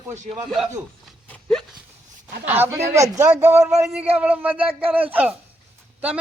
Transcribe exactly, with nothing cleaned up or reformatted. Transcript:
કોઈ સેવા કરજો. આપણી બધા ખબર પડી છે કે આપણે મજાક કરે છે. તમે.